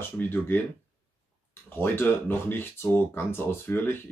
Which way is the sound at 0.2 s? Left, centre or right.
Left.